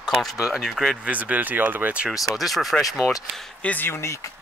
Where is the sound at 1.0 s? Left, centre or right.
Right.